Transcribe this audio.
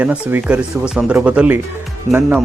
ಸ್ವೀಕರಿಸುವ ಸಂದರ್ಭದಲ್ಲಿ ನನ್ನ.